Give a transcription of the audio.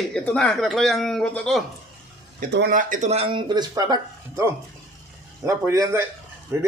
Ito na, Kratloy, ang luto ko. Ito na ang finished product. Ito. Ano, pwede na. Pwede.